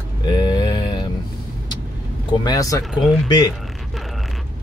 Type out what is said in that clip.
Começa com B.